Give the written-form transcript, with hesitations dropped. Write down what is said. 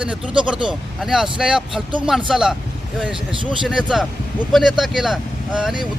नेतृत्व करतो आणि असल्या या फालतूक माणसाला शिवसेनेचा उपनेता केला आणि.